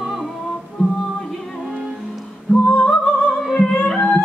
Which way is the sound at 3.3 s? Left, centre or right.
Centre.